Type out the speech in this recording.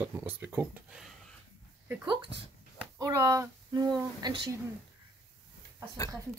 Hat man was geguckt? Geguckt oder nur entschieden, was wir treffen?